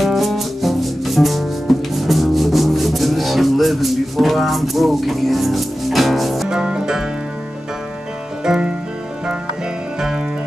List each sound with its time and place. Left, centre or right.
0.0 s music: centre
6.5 s music: centre
8.5 s music: centre
9.9 s music: centre